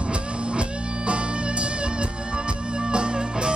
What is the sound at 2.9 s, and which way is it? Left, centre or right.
Music, right.